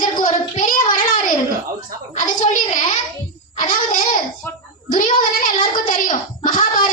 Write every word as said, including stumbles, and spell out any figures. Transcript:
இதற்கு ஒரு பெரிய வரலாறு இருக்கு, அதை சொல்லிடுறேன். அதாவது துரியோதனன் எல்லாருக்கும் தெரியும். மகாபாரத.